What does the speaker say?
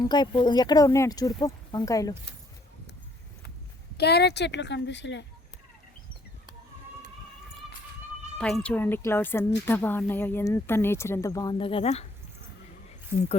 వంకాయ ఎక్కడ ఉన్నాయంట చూడుపో వంకాయలు. క్యారెట్ చెట్లు కనిపిస్తలే. పైన చూడండి క్లౌడ్స్ ఎంత బాగున్నాయో, ఎంత నేచర్ ఎంత బాగుందో కదా. ఇంకో.